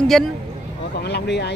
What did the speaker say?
Vinh. Ủa, còn anh Long đi ai?